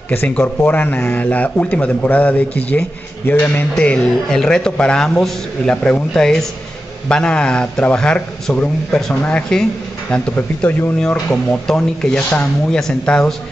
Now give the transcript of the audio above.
Que se incorporan a la última temporada de XY y obviamente el reto para ambos, y la pregunta es, ¿van a trabajar sobre un personaje, tanto Pepito Junior como Tony, que ya estaban muy asentados?